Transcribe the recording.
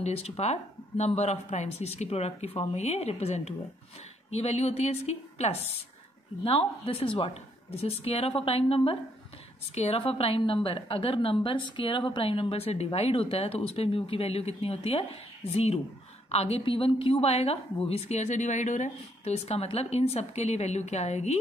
Raised to power number of primes, इसकी product की form में ये रिप्रेजेंट हुआ है। ये वैल्यू होती है इसकी plus. Now this is what, this is square of a prime number. Square of a prime number, अगर number square of a prime number से डिवाइड होता है तो उस पर म्यू की वैल्यू कितनी होती है? 0। आगे P1 cube आएगा, वो भी स्क्वायर से डिवाइड हो रहा है, तो इसका मतलब इन सब के लिए वैल्यू क्या आएगी?